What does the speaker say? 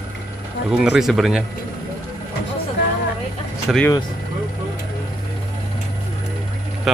Aku ngeri sebenarnya. Serius. Kita